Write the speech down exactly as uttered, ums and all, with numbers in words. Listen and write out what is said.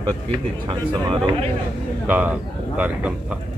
की दीक्षांत समारोह का कार्यक्रम था।